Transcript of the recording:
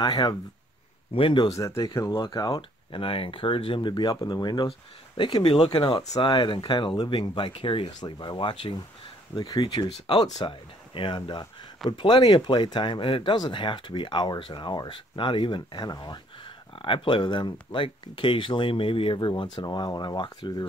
I have windows that they can look out, and I encourage them to be up in the windows. They can be looking outside and kind of living vicariously by watching the creatures outside. And but plenty of playtime, and it doesn't have to be hours and hours, not even an hour. I play with them like occasionally, maybe every once in a while when I walk through the